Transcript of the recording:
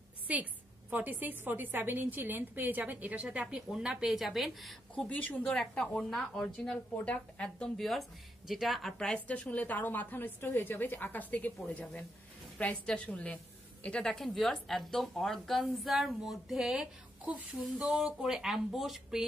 6, 46, 47 ইঞ্চি length পেয়ে যাবেন। এটার সাথে আপনি ওড়না পেয়ে যাবেন, খুবই সুন্দর একটা ওড়না, অরিজিনাল প্রোডাক্ট একদম ভিউয়ার্স, যেটা আর প্রাইসটা শুনলে তারও মাথা নষ্ট হয়ে যাবে, যে আকাশ থেকে পড়ে যাবেন প্রাইসটা শুনলে। এটা দেখেন ভিউয়ার্স, একদম অর্গানজার মধ্যে খুব সুন্দর করে অ্যাম্বোস।